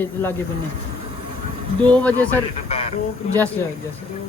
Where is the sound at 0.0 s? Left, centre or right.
Centre.